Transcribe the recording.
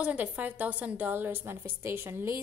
$5,000 manifestation.